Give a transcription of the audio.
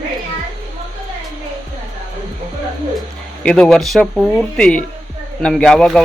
ಇದು ವರ್ಷ ಪೂರ್ತಿ ನಮ್ಗೆ ಯಾವಾಗ.